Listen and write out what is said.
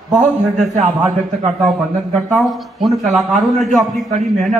बहुत हृदय से आभार व्यक्त करता हूँ, वंदन करता हूँ। उन कलाकारों ने जो अपनी कड़ी मेहनत।